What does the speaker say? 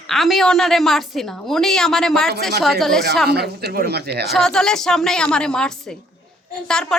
আমি ওনারে মারছি না, উনি আমারে মারছে সজলের সামনে, সজলের সামনেই আমারে মারছে। তারপর।